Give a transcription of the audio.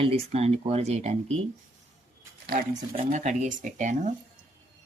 తీసుకున్నానండి కూర చేయడానికి. వాటిని శుభ్రంగా కడిగేసి పెట్టాను.